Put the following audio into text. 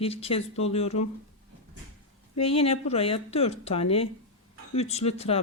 Bir kez doluyorum. Ve yine buraya 4 tane üçlü trabzan.